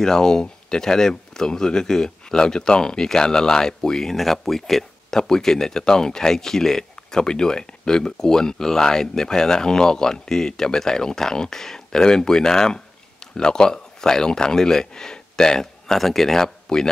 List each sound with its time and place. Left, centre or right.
0.0 s speech: centre